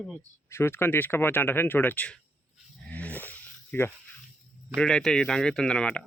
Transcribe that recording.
చూసుకొని తీసుకుపోవచ్చు అంట ఫ్రెండ్స్, చూడొచ్చు. ఇక బ్రీడ్ అయితే ఈ విధంగా అవుతుందన్నమాట.